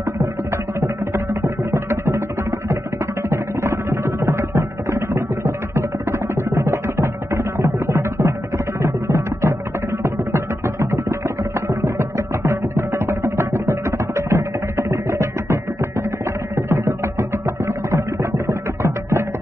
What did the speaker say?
(no speech)